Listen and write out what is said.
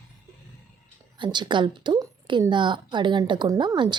మంచి కలుపుతూ కింద అడుగంటకుండా మంచి.